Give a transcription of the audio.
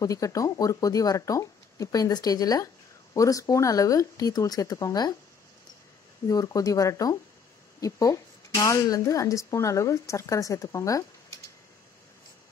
கொதிக்கட்டும், ஒரு கொதி வரட்டும். இப்போ இந்த ஸ்டேஜில் ஒரு ஸ்பூன் அளவு டீ தூள் சேர்த்துக்கோங்க. இது ஒரு கொதி வரட்டும். இப்போது 4லேருந்து 5 ஸ்பூன் அளவு சர்க்கரை சேர்த்துக்கோங்க.